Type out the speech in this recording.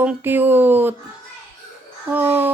Ang cute. Oh.